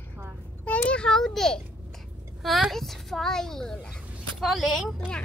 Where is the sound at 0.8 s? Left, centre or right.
Centre.